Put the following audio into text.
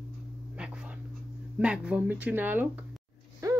Megvan. Megvan, mit csinálok.